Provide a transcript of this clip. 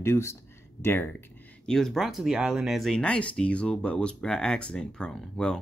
Introduced Derek. He was brought to the island as a nice diesel, but was accident prone. Well,